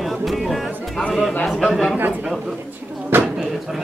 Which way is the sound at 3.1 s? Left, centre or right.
Right.